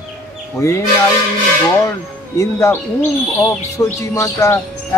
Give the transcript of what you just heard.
When I am born in the womb of Sachimata.